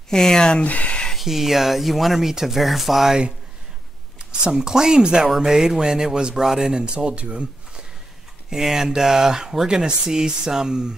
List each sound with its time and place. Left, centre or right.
0.1 s speech: centre
0.7 s speech: left
1.2 s speech: centre
4.2 s speech: right
8.5 s speech: centre